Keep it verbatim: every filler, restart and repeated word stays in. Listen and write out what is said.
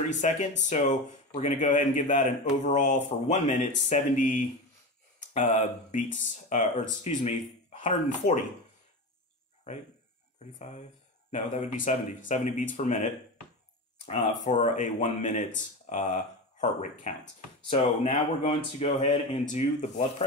thirty seconds. So we're gonna go ahead and give that an overall for one minute, seventy uh, beats, uh, or excuse me, hundred forty, right? thirty-five? No, that would be seventy, seventy beats per minute uh, for a one minute uh, heart rate count. So now we're going to go ahead and do the blood pressure.